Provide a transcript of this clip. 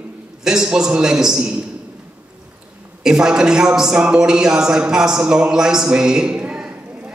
This was her legacy. If I can help somebody as I pass along life's way,